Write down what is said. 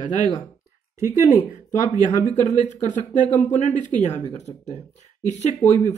जाएगा, ठीक है। नहीं तो आप यहाँ भी कर सकते हैं कंपोनेंट इसके, यहाँ भी कर सकते हैं, इससे कोई भी।